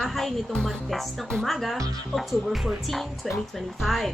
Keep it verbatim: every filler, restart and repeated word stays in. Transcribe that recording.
Bahay nitong Martes ng umaga, October fourteen, twenty twenty-five.